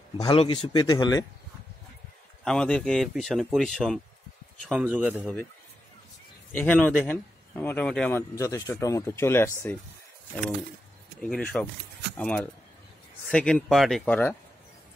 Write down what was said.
ভালো কিছু পেতে হলে আমাদেরকে এর পিছনে পরিশ্রম শ্রম যোগাতে হবে। এখানেও দেখেন মোটামুটি আমার যথেষ্ট টমেটো চলে আসছে এবং এগুলি সব আমার সেকেন্ড পার্টে করা।